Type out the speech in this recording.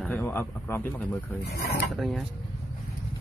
ឃើញអក្រមទៀតមកគេមើលឃើញ ឃើញហើយ។